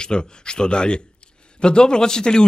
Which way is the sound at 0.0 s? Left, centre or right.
Left.